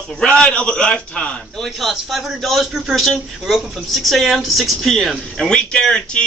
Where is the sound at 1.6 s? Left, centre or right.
Centre.